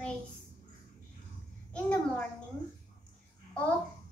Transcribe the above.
Race. In the morning, Oak.